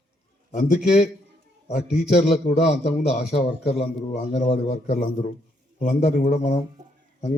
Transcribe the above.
అందుకే ఆ టీచర్లకు కూడా అంతకుముందు ఆశా వర్కర్లు అందరూ, అంగన్వాడీ వర్కర్లు అందరూ, వాళ్ళందరినీ కూడా మనం.